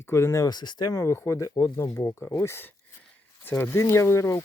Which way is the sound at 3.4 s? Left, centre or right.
Left.